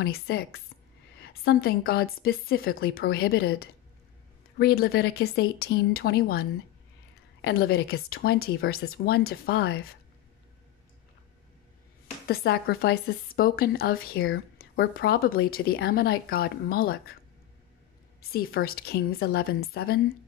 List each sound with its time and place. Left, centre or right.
0.0 s a woman's voice: left
7.4 s a woman's voice: left
12.3 s a woman's voice: left
18.3 s a woman's voice: left